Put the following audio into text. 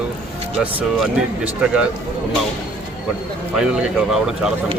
Plus అన్ని దిష్టగా ఉన్నాము. But ఫైనల్గా ఇక్కడ రావడం చాలా సంతోషం.